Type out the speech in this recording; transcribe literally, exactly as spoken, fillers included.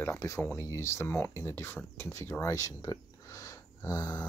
It up if I want to use the M O T in a different configuration, but uh,